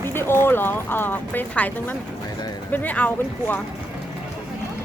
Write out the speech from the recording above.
วิดีโอเหรอไปถ่ายตรงนั้น ไม่ได้นะ เป็นไม่เอาเป็นกลัว